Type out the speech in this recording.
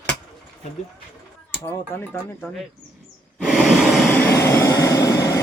Ha, tani, tani, tani.